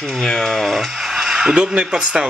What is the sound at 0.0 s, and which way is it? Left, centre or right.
Speech, centre.